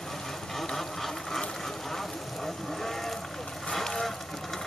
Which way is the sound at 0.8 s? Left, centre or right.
Centre.